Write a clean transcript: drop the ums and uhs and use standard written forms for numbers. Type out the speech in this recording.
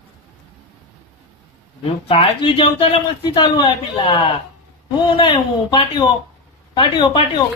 काय तुझी जेवताना मस्ती चालू आहे पिला. हो नाही हो, पाठी हो, पाठी हो, पाठी हो.